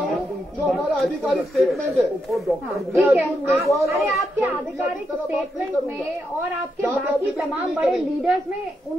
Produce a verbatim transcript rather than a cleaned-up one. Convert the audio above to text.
जो हमारा आधिकारिक स्टेटमेंट है। हाँ, ठीक है। अरे आपके आधिकारिक स्टेटमेंट में और आपके बाकी तमाम बड़े लीडर्स में।